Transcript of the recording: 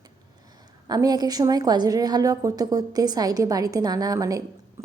আমি এক এক সময় গাজরের হালুয়া করতে করতে সাইডে বাড়িতে নানা মানে।